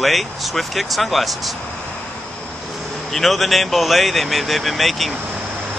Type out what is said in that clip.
Bollé Swiftkick sunglasses. You know the name Bollé, they've been making